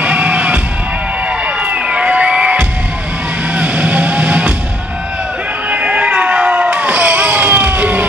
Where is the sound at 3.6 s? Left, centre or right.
Right.